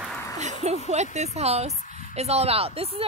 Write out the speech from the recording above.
What this house is all about. This is